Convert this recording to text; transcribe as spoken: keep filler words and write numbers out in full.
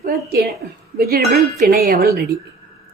இப்போ தி வெஜிடபிள் திணை அவல் ரெடி.